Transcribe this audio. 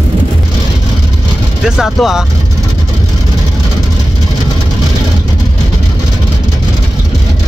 This ato ah.